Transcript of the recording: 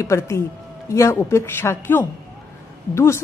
प्रति यह उपेक्षा क्यों? दूसरों।